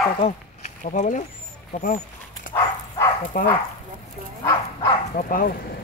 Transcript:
เปาเปาเปาเปามาเร็วเปาเปา เปาเปา เปาเปา